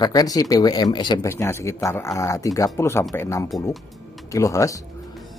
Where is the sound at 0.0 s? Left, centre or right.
Centre.